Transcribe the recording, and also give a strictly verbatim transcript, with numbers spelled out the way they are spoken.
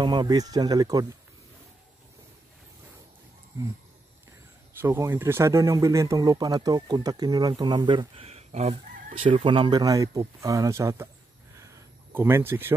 Mga beach dyan sa likod. Hmm. So kung interesado niyong bilhin tong lupa na to, kontakin niyo lang tong number, uh, cellphone number na ipo, uh, nasa comment section.